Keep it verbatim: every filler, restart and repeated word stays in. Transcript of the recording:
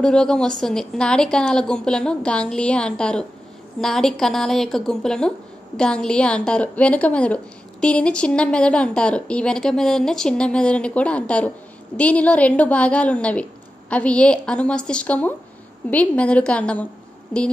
రోగం వస్తుంది. నాడీ కణాల గుంపులను గాంగ్లియా అంటారు. నాడీ కణాల యొక్క గుంపులను గాంగ్లియా అంటారు. వెనుక మెదడు, దీనిని చిన్న మెదడు అంటారు. ఈ వెనుక మెదడుని చిన్న మెదడుని కూడా అంటారు. దీనిలో రెండు భాగాలు ఉన్నవి. అవి ఏ అనుమస్తిష్కము, బి మెదడు కాండము. దీని.